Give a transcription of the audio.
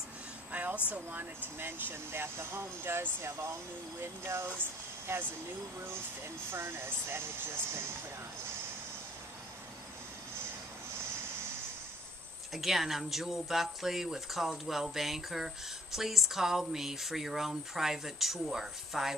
I also wanted to mention that the home does have all new windows, has a new roof and furnace that had just been put on. Again, I'm Jewel Buckley with Coldwell Banker. Please call me for your own private tour, 5.